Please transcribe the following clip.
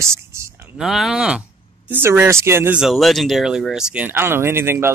No, I don't know. This is a rare skin. This is a legendarily rare skin. I don't know anything about